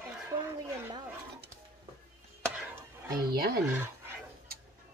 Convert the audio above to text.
What's wrong with your mouth? Ayan.